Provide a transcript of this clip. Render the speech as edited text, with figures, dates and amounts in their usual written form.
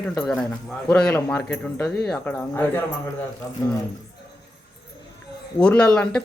ఉంటుంది కదా ఆయన, కూరగాయల మార్కెట్ ఉంటుంది అక్కడ, అంగడి. ఊర్లలో అంటే.